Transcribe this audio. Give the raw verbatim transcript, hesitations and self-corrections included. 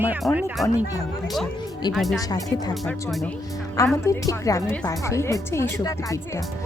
আমার অনেক অনেক ভালোবাসা এভাবে সাথে থাকার জন্য। আমাদের ঠিক গ্রামের পাশেই হচ্ছে এই শক্তিপীঠটা।